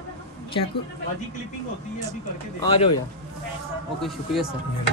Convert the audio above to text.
Check. बाजी clipping होती है, अभी करके। आ जाओ यार। ओके, शुक्रिया सर।